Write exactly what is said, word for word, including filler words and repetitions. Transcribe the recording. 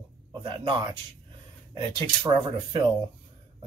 of that notch, and it takes forever to fill.